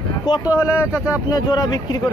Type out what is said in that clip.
কত হলে চাচা আপনি জোড়া বিক্রি করবেন?